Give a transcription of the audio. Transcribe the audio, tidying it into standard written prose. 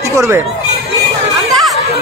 কি করবে? আমরা।